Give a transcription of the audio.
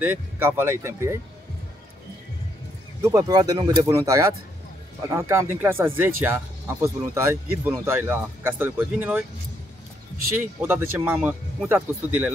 De cavalerii templieri. După o perioadă lungă de voluntariat, cam din clasa 10-a am fost voluntar, ghid voluntar la Castelul Corvinilor și odată ce m-am mutat cu studiile.